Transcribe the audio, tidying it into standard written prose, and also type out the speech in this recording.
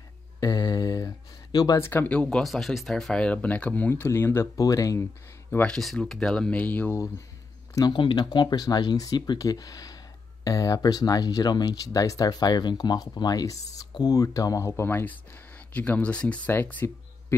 Eu basicamente, eu gosto, acho a Starfire a boneca muito linda, porém, eu acho esse look dela meio, não combina com a personagem em si, porque a personagem geralmente da Starfire vem com uma roupa mais curta, uma roupa mais, digamos assim, sexy.